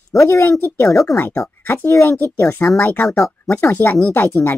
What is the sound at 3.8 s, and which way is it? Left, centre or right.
Speech, left.